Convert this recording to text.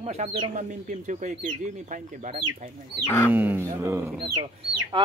Sabdarongma mimpim chu kai ke ji mi phaim ke bara mi phaim ke.